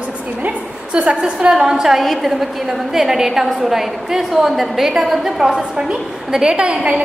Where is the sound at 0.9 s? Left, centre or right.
Right.